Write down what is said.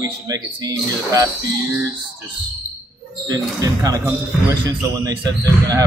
We should make a team here the past few years. Just didn't kind of come to fruition. So when they said they were going to have